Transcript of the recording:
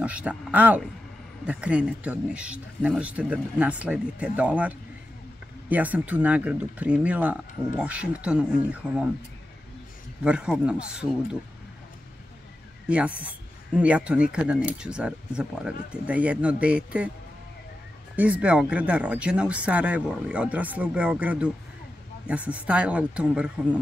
Šta, ali da krenete od ništa. Ne možete da nasledite dolar. Ja sam tu nagradu primila u Washingtonu, u njihovom vrhovnom sudu. Ja to nikada neću zaboraviti. Da jedno dete iz Beograda, rođena u Sarajevu, ali odrasla u Beogradu, ja sam stajala u tom vrhovnom